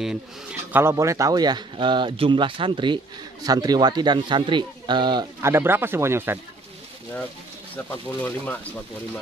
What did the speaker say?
Kalau boleh tahu ya, jumlah santri, santriwati dan santri ada berapa semuanya Ustadz? Ya, 85.